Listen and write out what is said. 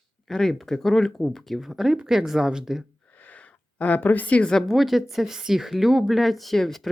Рибки, король кубків. Рибки, як завжди. Про всіх заботяться, всіх люблять.